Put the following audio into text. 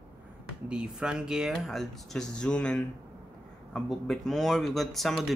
The front gear, I'll just zoom in a bit more. We've got some of the